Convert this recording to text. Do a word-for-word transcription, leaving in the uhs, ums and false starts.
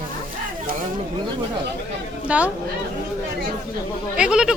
দাও এগুলো একটু।